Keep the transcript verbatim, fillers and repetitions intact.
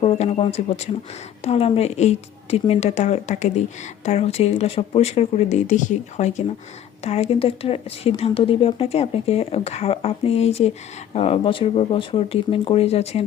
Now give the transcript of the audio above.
পরও কেন কনসিভ হচ্ছে না, তাহলে আমরা এই ট্রিটমেন্টটা তাকে দিই, তার হচ্ছে এগুলো সব পরিষ্কার করে দিই, দেখি হয় কি না। তারা কিন্তু একটা সিদ্ধান্ত দিবে আপনাকে, আপনাকে ঘা আপনি এই যে বছরের পর বছর ট্রিটমেন্ট করে যাচ্ছেন।